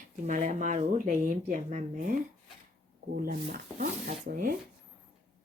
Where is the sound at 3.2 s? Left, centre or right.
Right.